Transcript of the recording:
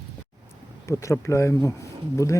Потрапляємо в будинок.